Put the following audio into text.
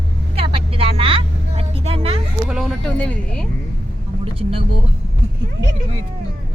పట్టిదానా పట్టిదానా. గుహలో ఉన్నట్టు ఉంది ఇది. అమ్ముడు చిన్నగా పో.